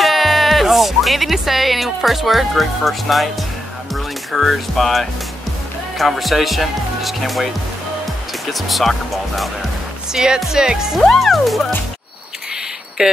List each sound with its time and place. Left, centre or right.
0.0 s speech: centre
10.1 s speech: centre
11.1 s speech: centre
13.0 s speech: centre